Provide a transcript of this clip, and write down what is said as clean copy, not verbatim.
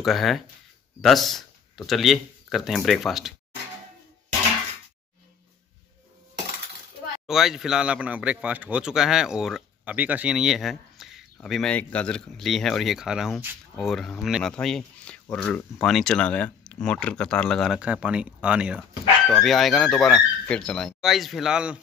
चुका है 10, तो चलिए करते हैं ब्रेकफास्ट। तो गाइस फिलहाल अपना ब्रेकफास्ट हो चुका है और अभी का सीन ये है, अभी मैं एक गाजर ली है और ये खा रहा हूँ। और हमने ना था ये, और पानी चला गया, मोटर का तार लगा रखा है, पानी आ नहीं रहा, तो अभी आएगा ना दोबारा फिर चलाएंगे। गाइस फिलहाल।